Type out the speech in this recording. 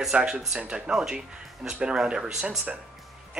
It's actually the same technology, and it's been around ever since then.